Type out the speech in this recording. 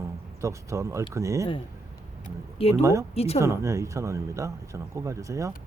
덕스턴 얼큰이. 네. 얘도 얼마요? 2,000원. 2,000원. 네, 2,000원입니다. 2,000원 꼽아주세요.